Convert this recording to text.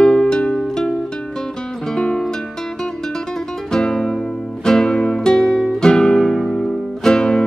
(no speech)